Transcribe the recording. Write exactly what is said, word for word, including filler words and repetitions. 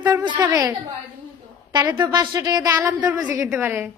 তরমুজ খাবে? তাহলে তো পাঁচশো টাকা দিয়ে আলাম তরমুজ কিনতে পারে।